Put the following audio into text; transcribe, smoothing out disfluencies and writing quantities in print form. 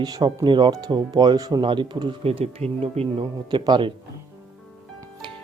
স্বপ্নের অর্থ বয়স ও নারী পুরুষ ভেদে ভিন্ন ভিন্ন হতে পারে।